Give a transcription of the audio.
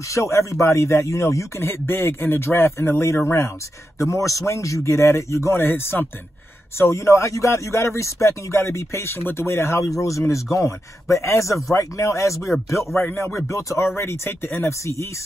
Show everybody that, you know, you can hit big in the draft in the later rounds. The more swings you get at it, you're going to hit something. So, you know, you got to respect and you got to be patient with the way that Howie Roseman is going. But as of right now, as we are built right now, we're built to already take the NFC East.